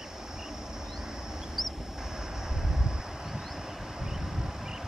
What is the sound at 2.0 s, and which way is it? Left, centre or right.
Vehicle, centre.